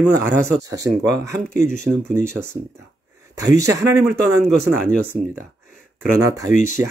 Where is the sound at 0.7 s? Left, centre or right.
Centre.